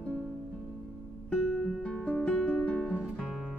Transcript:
(no speech)